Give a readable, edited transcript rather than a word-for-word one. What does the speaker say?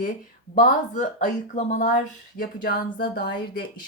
Bazı ayıklamalar yapacağınıza dair de